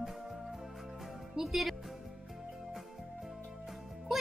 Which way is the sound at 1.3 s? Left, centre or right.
Centre.